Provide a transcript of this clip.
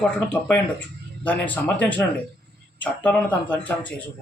కొట్టడం తప్పై ఉండొచ్చు, దాన్ని నేను సమర్థించడం లేదు. చట్టాలను తన పని తను చేసుకుపోవాలి.